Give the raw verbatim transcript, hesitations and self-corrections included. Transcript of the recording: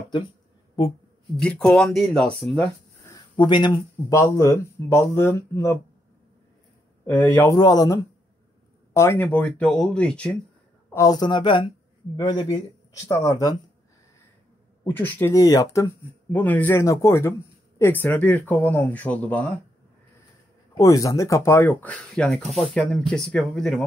Yaptım. Bu bir kovan değildi aslında. Bu benim ballığım. Ballığımla e, yavru alanım aynı boyutta olduğu için altına ben böyle bir çıtalardan uçuş deliği yaptım. Bunu üzerine koydum. Ekstra bir kovan olmuş oldu bana. O yüzden de kapağı yok. Yani kapak kendim kesip yapabilirim.